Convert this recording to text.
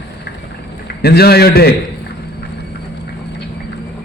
Enjoy your day.